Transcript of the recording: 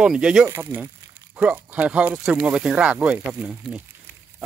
ต้นเยอะๆครับเนี่ยเพื่อให้เขาซึมเข้าไปถึงรากด้วยครับเนี่ยนี่